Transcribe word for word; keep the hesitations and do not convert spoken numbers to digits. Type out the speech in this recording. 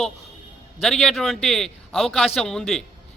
జరిగేటువంటి అవకాశం ఉంది.